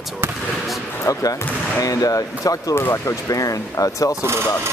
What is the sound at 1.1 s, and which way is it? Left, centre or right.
Speech, left.